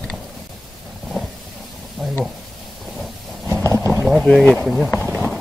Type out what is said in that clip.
아이고, 놔줘야겠군요.